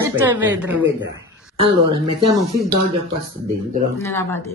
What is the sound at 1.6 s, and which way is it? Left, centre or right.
Speech, centre.